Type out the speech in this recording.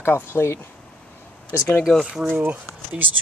Off plate is going to go through these